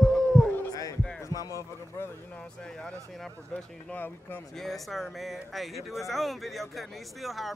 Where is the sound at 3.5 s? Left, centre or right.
Left.